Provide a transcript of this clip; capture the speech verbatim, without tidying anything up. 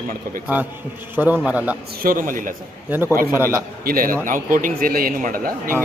ಮಾಡ್ಕೋಬೇಕು. ಹಾಂ, ಶೋರೂಮ್ ಮಾರಲ್ಲ? ಶೋರೂಮಲ್ಲಿ ಇಲ್ಲ ಸರ್. ಏನು ಕೋಟಿಂಗ್ ಬರಲ್ಲ? ಇಲ್ಲ ಇಲ್ಲ, ನಾವು ಕೋಟಿಂಗ್ಸ್ ಎಲ್ಲ ಏನು ಮಾಡಲ್ಲ. ನಿಮ್ಗೆ.